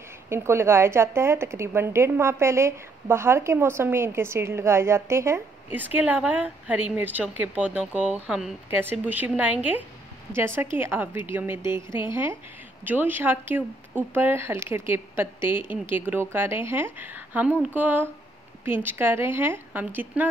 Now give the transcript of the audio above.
इनको लगाया जाता है। तकरीबन 1.5 माह पहले बाहर के मौसम में इनके सीड लगाए जाते हैं। इसके अलावा हरी मिर्चों के पौधों को हम कैसे बुशी बनाएंगे, जैसा कि आप वीडियो में देख रहे हैं, जो शाख के ऊपर हल्के हल्के पत्ते इनके ग्रो कर रहे हैं, हम उनको पिंच कर रहे हैं। हम जितना